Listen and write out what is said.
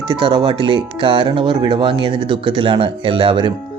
തറവാട്ടിലെ കാരണവർ വിടവാങ്ങിയതിന്റെ ദുഃഖത്തിലാണ് എല്ലാവരും.